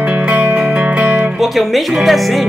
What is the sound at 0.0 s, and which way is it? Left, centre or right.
Music, right.